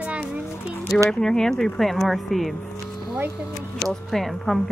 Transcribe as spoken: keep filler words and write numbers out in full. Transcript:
You wiping your hands or you planting more seeds? Joel's planting pumpkin.